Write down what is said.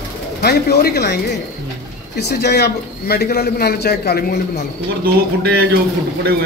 हाँ, ये प्योर ही खिलाएंगे। इससे चाहे आप मेडिकल वाले बना लो, चाहे काले मुँह वाले बना लो। और दो खुडे हैं जो फुट पड़े हुए।